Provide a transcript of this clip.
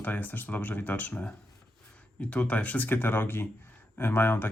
Tutaj jest też to dobrze widoczne. I tutaj wszystkie te rogi mają taki